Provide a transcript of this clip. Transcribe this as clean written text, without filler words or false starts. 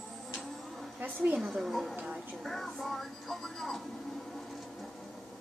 There has to be another way to dodge this.